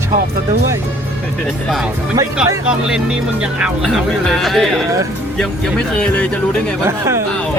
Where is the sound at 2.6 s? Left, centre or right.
Centre.